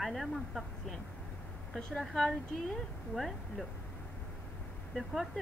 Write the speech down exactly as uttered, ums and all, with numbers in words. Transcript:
على منطقتين، قشرة خارجية ولب. The cortex.